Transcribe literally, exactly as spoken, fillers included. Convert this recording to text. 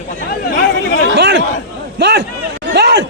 মার মার মার।